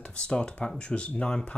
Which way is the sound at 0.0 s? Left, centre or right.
Centre.